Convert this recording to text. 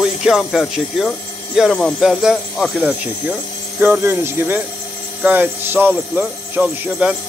Bu 2 amper çekiyor. Yarım amper de aküler çekiyor. Gördüğünüz gibi gayet sağlıklı çalışıyor. Ben